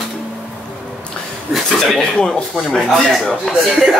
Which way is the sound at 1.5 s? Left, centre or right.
Centre.